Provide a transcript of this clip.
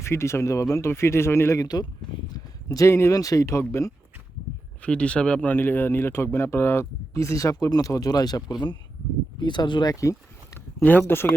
Fit হিসাবে নিতে পারবেন। তবে ফিট হিসাবে নিলে কিন্তু যেই নেবেন সেই ঠকবেন। ফিট হিসাবে আপনারা নিলে ঠকবেন। আপনারা পিস হিসাব করবেন অথবা জোড়া হিসাব করবেন, পিস আর জোড়া একই। যাই হোক দর্শক।